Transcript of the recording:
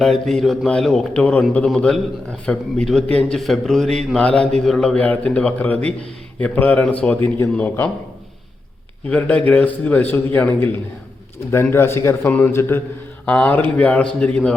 2024 October 9 മുതൽ 25 ഫെബ്രുവരി 4-ാം തീയതി വരെയുള്ള വ്യാഴത്തിന്റെ വക്രഗതി എപ്രകാരമാണ് സ്വാധീനിക്കുന്നത് നോക്കാം. ഇവരുടെ ഗ്രഹസ്ഥിതി പരിശോധിക്കുകയാണെങ്കിൽ ധനുരാശിക്കാരെ സംബന്ധിച്ചിട്ട് 6-ൽ വ്യാഴം സഞ്ചരിക്കുന്ന.